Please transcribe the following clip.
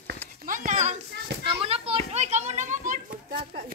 Mana? Kamo na pod. Oy, kamo na mo pod. Magkaka.